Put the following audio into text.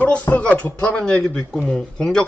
크로스가 좋다는 얘기도 있고 뭐 공격.